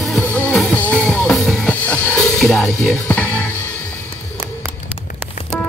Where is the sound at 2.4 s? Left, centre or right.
Centre.